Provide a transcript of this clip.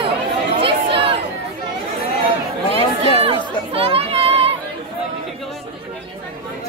Mom can't reach that far.